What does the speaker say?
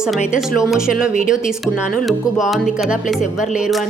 అయితే స్లో మోషన్లో వీడియో తీసుకున్నాను. లుక్ బాగుంది కదా, ప్లస్ ఎవ్వరు లేరు అని.